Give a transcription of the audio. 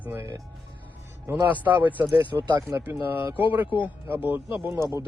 З неї. Вона ставиться десь отак на коврику, або, ну, або.